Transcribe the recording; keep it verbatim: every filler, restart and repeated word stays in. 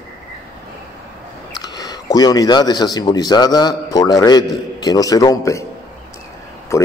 Cuya unidad está simbolizada por la red que no se rompe. Por